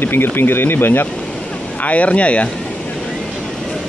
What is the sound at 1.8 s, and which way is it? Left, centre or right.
Speech, left.